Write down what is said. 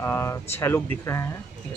6 लोग दिख रहे हैं।